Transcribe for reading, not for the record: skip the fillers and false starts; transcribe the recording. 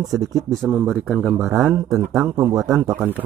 Sedikit bisa memberikan gambaran tentang pembuatan pakan.